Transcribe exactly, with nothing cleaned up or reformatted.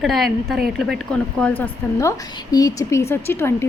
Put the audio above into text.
ఇక్కడ ఎంత రేట్లు పెట్టి కొనుక్కోవాల్సి వస్తుందో. ఈచ్ పీస్ వచ్చి ట్వంటీ.